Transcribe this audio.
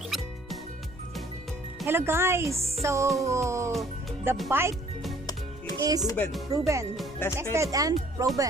Hello guys! So the bike is proven. Proven. Tested. Tested and proven.